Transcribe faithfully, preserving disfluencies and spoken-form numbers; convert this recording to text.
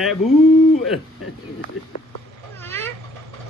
Bu.